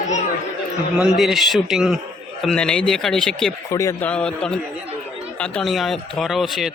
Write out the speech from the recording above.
મંદિર શૂટિંગ તમને નહીં દેખાડી શકીએ. ખોડિયાર તાતણિયા ધોરો છે.